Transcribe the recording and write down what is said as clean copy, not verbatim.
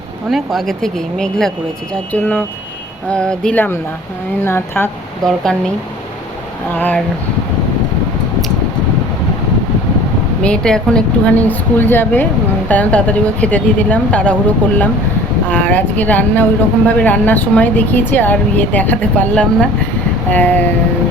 অনেক আগে থেকেই মেঘলা করেছে, যার জন্য দিলাম না, না থাক, দরকার নেই। আর মেয়েটা এখন একটুখানি স্কুল যাবে, তাই তাড়াতাড়ি করে খেতে দিয়ে দিলাম, তাড়াহুড়ো করলাম। আর আজকে রান্না ওই রকমভাবে রান্নার সময় দেখিয়েছি, আর ইয়ে দেখাতে পারলাম না।